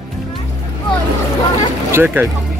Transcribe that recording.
Čekaj.